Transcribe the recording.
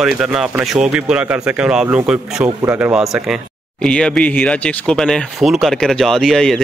और इधर ना अपना शौक भी पूरा कर सकें और आप लोगों को शौक पूरा करवा सकें। ये अभी हीरा चिक्स को मैंने फुल करके रजा दिया है। ये।